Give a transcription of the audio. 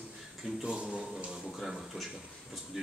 Крім того, в окремих точках розподільчого.